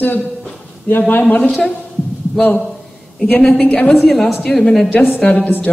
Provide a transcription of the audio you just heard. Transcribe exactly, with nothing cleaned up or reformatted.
So, yeah, why monitor? Well, again, I think I was here last year when I just started this job.